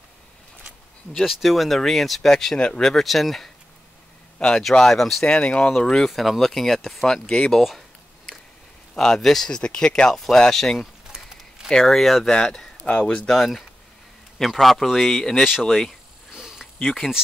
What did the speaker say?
Just doing the re-inspection at Riverton Drive. I'm standing on the roof and I'm looking at the front gable. This is the kick-out flashing area that was done improperly initially. You can